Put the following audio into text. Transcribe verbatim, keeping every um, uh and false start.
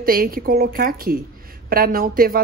Tenho que colocar aqui, pra não ter vazamento.